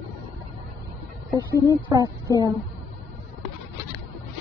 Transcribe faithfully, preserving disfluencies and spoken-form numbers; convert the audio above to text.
So she needs rest too.